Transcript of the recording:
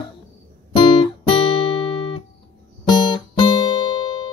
(no speech)